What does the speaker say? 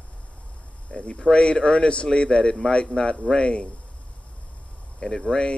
And he prayed earnestly that it might not rain. And it rained.